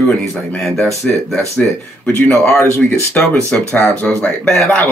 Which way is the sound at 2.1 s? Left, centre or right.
Left.